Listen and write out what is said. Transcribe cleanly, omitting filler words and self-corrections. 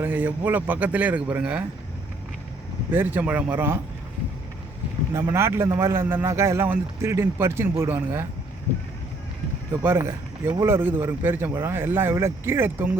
பாருங்க, எவ்வளோ பக்கத்துலேயே இருக்குது பாருங்கள் பேரிச்சம்பழம் மரம். நம்ம நாட்டில் இந்த மாதிரி இருந்தோம்னாக்கா எல்லாம் வந்து திருடின்னு பறிச்சுன்னு போயிடுவானுங்க. இப்போ பாருங்கள் எவ்வளோ இருக்குது பாருங்க பேரிச்சம்பழம் எல்லாம் எவ்வளோ கீழே தொங்கு.